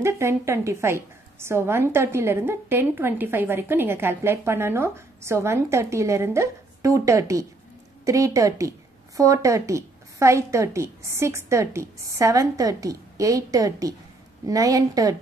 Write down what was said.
10:25. So 1:30லேருந்து 10:25 வரைக்கும் நீங்கள் calculate பண்ணணும். ஸோ 1:30லேருந்து 2:30, 3:30, 4:30, 5:30, 6:30, 7:30, 8:30, 9:30.